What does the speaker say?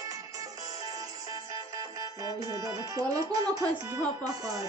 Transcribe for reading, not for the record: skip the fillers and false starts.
ओइ हो दादा, पलको न खैस झपकत।